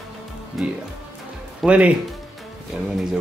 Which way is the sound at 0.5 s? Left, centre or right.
Centre.